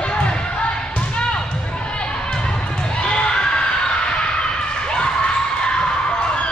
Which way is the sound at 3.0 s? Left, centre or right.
Left.